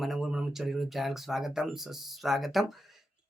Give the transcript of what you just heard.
మన ఊరు మన ముచ్చట యూట్యూబ్ ఛానల్కి స్వాగతం, సుస్వాగతం.